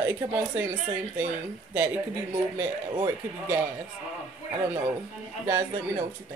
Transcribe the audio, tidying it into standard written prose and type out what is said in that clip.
It kept on saying the same thing, that it could be movement or it could be gas. I don't know. You guys let me know what you think.